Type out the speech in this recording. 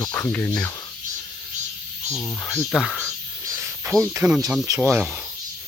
큰 게 있네요. 일단 포인트는 참 좋아요.